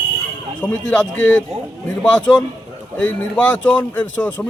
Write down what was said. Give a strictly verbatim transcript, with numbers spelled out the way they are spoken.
সমিতির আজকের নির্বাচন, এই নির্বাচন এর সমিতি।